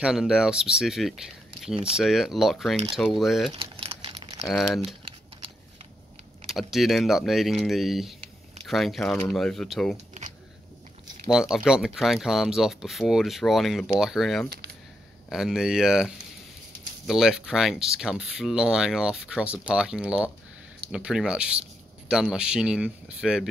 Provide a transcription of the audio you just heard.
Cannondale specific, if you can see it, Lockring tool there, and I did end up needing the crank arm remover tool. I've gotten the crank arms off before just riding the bike around, and the left crank just come flying off across the parking lot, and I pretty much done my shin in a fair bit.